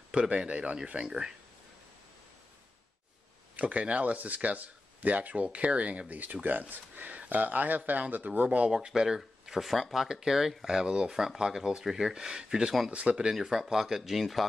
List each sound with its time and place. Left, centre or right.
0.1 s speech: centre
3.5 s speech: right
8.6 s speech: centre